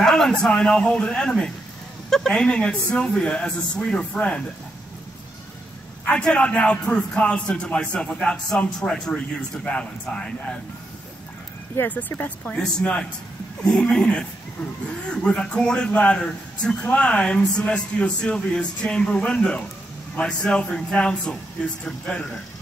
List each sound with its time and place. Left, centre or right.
0.0 s a man's voice: centre
6.0 s a man's voice: centre
11.9 s a man's voice: left